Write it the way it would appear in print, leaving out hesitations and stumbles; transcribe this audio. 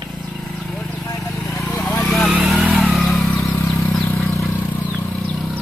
Motorcycle है कोई हवाई जहाज।